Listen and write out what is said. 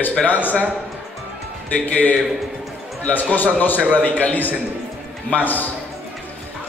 Esperanza de que las cosas no se radicalicen más.